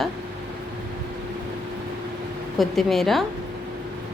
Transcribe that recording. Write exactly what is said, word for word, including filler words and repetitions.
కొత్తిమీర.